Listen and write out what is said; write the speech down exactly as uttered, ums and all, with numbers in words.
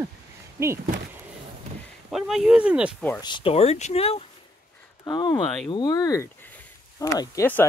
Neat. What am I using this for? Storage now? Oh my word. Oh, I guess I